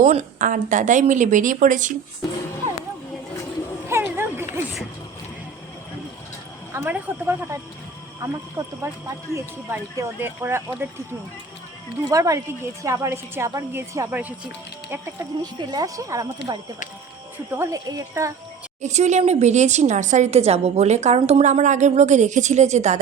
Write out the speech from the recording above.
বোন আর দাদাই মিলে বেরিয়ে পড়েছি। হ্যালো গাইস, আমারে কতবার আমাকে কতবার পাঠিয়েছি বাড়িতে, ওদের ঠিক নেই। দুবার বাড়িতে গিয়েছি, আবার এসেছি, আবার গিয়েছি, আবার এসেছি। একটা একটা জিনিস ফেলে আসে আর আমাকে বাড়িতে পাঠায়। ছোটো হলে এই একটা। অ্যাকচুয়ালি আমরা বেরিয়েছি নার্সারিতে যাব বলে, কারণ তোমরা আমার আগের ব্লগে দেখেছিলে যে দাদা।